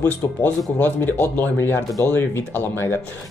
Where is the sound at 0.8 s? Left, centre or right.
Left.